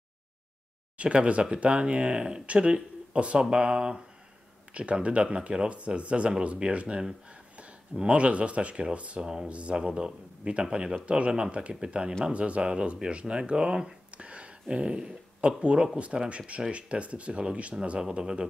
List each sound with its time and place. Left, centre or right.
0.9 s speech: right
5.0 s speech: right
7.2 s a sound: right
8.0 s speech: right
9.2 s music: centre
9.5 s speech: right
9.8 s speech: centre
11.1 s speech: right
14.1 s speech: right
18.2 s music: centre